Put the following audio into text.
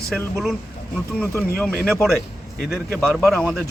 Sell বলুন, নতুন নতুন নিয়ম এনে পড়ে এদেরকে বারবার আমাদের।